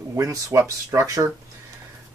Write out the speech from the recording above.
Windswept structure.